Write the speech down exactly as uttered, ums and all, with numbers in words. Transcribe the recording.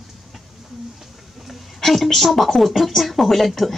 Hai năm sau, Bác Hồ theo cha vào hội lần thứ.